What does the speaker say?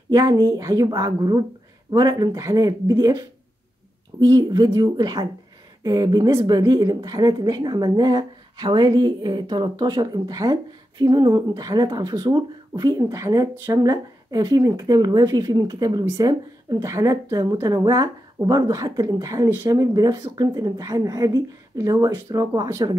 يعني هيبقى على الجروب ورق الامتحانات PDF وفيديو الحل. بالنسبة للامتحانات اللي إحنا عملناها حوالي 13 امتحان، في منهم امتحانات على الفصول وفي امتحانات شاملة، في من كتاب الوافي، في من كتاب الوسام، امتحانات متنوعة، وبرضه حتى الامتحان الشامل بنفس قيمة الامتحان العادي اللي هو اشتراكه 10.